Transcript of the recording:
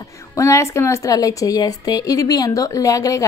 Una vez que nuestra leche ya esté hirviendo, le agregamos.